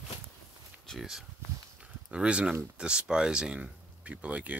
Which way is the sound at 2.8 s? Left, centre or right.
Centre.